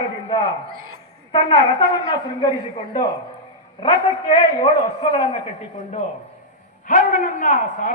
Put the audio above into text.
ತನ್ನ ರಥವನ್ನ ಶೃಂಗರಿಸಿಕೊಂಡು ರಥಕ್ಕೆ 7 ಅಶ್ವಗಳನ್ನ ಕಟ್ಟಿಕೊಂಡು ಅರುಣನನ್ನ.